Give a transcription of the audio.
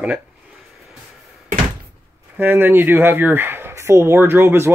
And then you do have your full wardrobe as well.